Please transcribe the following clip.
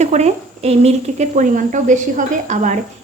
করে এই মিল্ক কেকের পরিমাণটাও বেশি হবে, আবার।